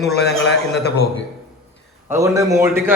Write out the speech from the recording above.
ഞങ്ങളെ ഇന്നത്തെ ബ്ലോഗ്. അതുകൊണ്ട് മോൾട്ടിക്ക്.